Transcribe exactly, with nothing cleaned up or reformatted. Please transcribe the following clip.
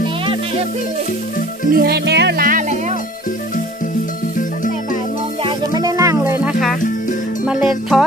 แล้วนะ FC เหนื่อยแล้วล้าแล้ว ตั้งแต่บ่ายโมงยายยังไม่ได้นั่งเลยนะคะ มันเลยท้อ